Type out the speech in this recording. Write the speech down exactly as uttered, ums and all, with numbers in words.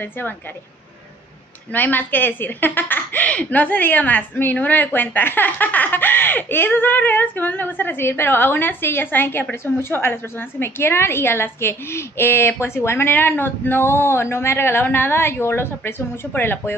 Bancaria. No hay más que decir. No se diga más. Mi número de cuenta. Y esos son los regalos que más me gusta recibir. Pero aún así ya saben que aprecio mucho a las personas que me quieran y a las que eh, pues igual manera no, no, no me han regalado nada. Yo los aprecio mucho por el apoyo.